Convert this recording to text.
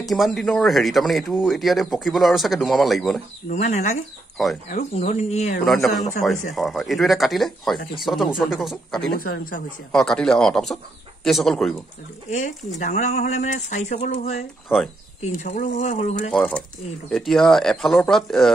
কিমান দিনৰ হেৰি, তাৰমানে এইটো এতিয়া পকিবলৈ আৰু চাগে দুমাহমান লাগিব নে? দুমাহ নালাগে। হয়। আৰু 15 দিন। 15 দিনৰ পাছত। হয়। এইটো এতিয়া কাটিলে, হয়, ওচৰতে দেখুৱাওকচোন, কাটিলে। হয়, কাটিলে। অঁ, তাৰপিছত কেইচকল কৰিব? এই ডাঙৰ ডাঙৰ হ'লে মানে চাৰি চকলো হয়। তিনি চকলো হয় সৰু হ'লে। হয়। এতিয়া এফালৰ পৰা।